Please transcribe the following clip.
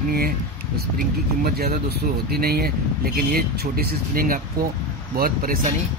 है। तो स्प्रिंग की कीमत ज़्यादा दोस्तों होती नहीं है, लेकिन ये छोटी सी स्प्रिंग आपको बहुत परेशानी।